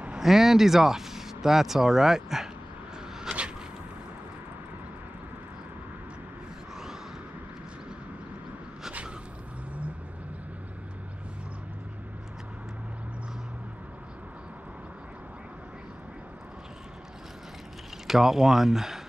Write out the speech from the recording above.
And he's off. That's all right. Got one.